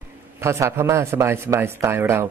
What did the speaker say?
ภาษาพม่าสบายสบายสไตล์เรา